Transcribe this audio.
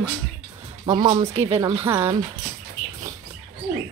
My mum's giving them ham.